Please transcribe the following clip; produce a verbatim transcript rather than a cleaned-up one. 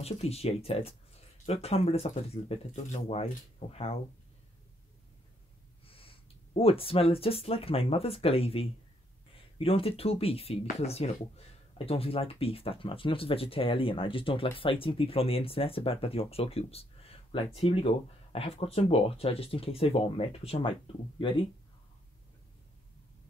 Much appreciated. I'll crumble this up a little bit. I don't know why or how. Oh, it smells just like my mother's gravy. You don't want it too beefy because, you know, I don't really like beef that much. I'm not a vegetarian. I just don't like fighting people on the internet about bloody OXO cubes. Right, here we go. I have got some water just in case I vomit, which I might do. You ready?